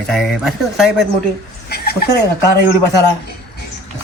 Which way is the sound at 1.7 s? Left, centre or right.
Left.